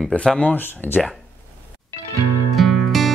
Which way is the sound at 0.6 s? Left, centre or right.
Left.